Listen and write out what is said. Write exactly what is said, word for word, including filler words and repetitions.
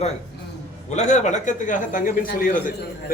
உலக வழக்கத்துக்காக தங்க மீன் சொல்கிறது.